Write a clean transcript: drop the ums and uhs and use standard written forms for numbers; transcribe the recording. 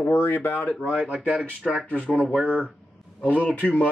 Worry about it, right? Like that extractor is going to wear a little too much.